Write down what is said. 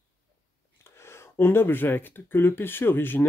On objecte que le péché originel